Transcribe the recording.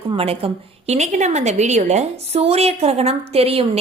வணக்கம். இன்னைக்கு நம்ம இந்த வீடியோல சூரிய கிரகணம் தெரியும்.